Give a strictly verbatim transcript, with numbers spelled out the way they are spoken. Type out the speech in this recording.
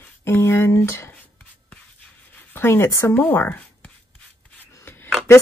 and clean it some more. This